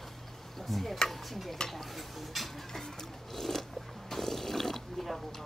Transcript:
일하고.